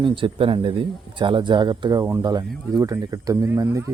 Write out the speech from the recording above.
నేను చెప్పానండి, ఇది చాలా జాగ్రత్తగా ఉండాలని. ఇది కూడా ఇక్కడ 9 మందికి.